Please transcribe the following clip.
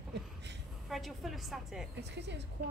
Fred, you're full of static. It's because it was quiet.